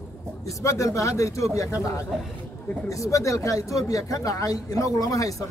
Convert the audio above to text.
Isbeddel baa hadda Etoobiya ka dhacay. Isbeddelka Etoobiya ka dhacay innagu lama haysano.